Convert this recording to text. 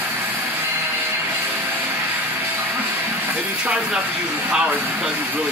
And he tries not to use his powers because he's really